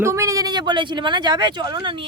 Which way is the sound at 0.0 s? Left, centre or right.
Right.